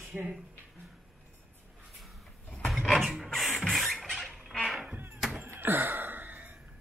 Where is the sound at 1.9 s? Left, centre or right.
Centre.